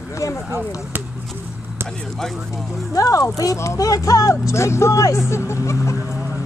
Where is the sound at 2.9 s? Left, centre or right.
Left.